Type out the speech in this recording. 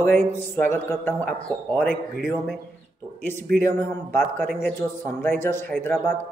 Guys, स्वागत करता हूं आपको और एक वीडियो में। तो इस वीडियो में हम बात करेंगे जो सनराइजर्स हैदराबाद।